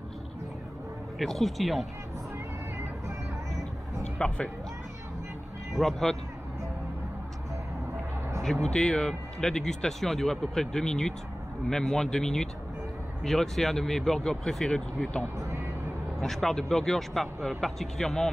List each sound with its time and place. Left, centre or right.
1.1 s speech: centre
3.1 s music: right
4.2 s speech: centre
5.8 s speech: centre
8.4 s a sound: centre
8.6 s speech: centre
15.3 s vehicle: right
16.2 s speech: centre